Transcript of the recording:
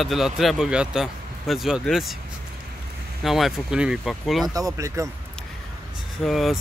De la treabă, gata, pe ziua de azi. N-am mai făcut nimic pe acolo. Gata, bă, plecăm. Să